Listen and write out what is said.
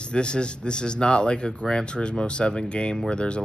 This is not like a Gran Turismo 7 game where there's a